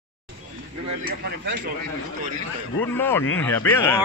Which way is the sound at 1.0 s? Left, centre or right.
Right.